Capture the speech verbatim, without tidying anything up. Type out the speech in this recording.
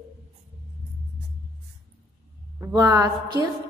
वाक्य।